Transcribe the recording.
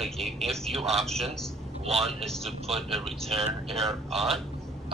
I gave me a few options. One is to put a retainer on.